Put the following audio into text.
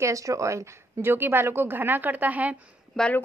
Castor oil, जो कि बालों को घना करता है, बालों।